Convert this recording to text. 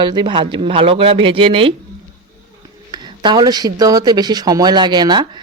যদি ভালো করে ভেজে নেই তাহলে সিদ্ধ হতে বেশি সময় লাগে না।